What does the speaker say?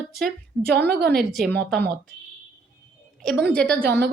হচ্ছে জনগণের যে মতামত এবং যেটা জনগণ।